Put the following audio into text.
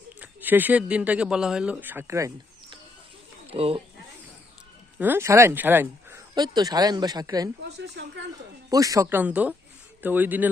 শেষের দিনটাকে বলা হলো সাকরাইন। তো হ্যাঁ, সারাইন, সারাইন, ওই তো সারাইন বা সাকরাইন, পৌষ সংক্রান্ত। তো ওই দিনে।